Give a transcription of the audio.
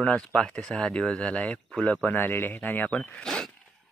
आज 5 ते 6 दिवस झाला आहे, फुलं पण आलेली आहेत आणि आपण.